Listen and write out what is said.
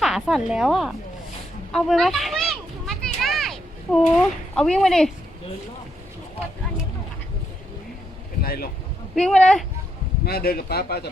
ขาสั่นแล้วอ่ะ เอาไปไหม ต้องวิ่งถึงมันจะได้ โอ้เอาวิ่งไปดิ กดอันนี้ตกอะ เป็นไรหรอก วิ่งไปเลย มาเดินกับป้าป้าจะ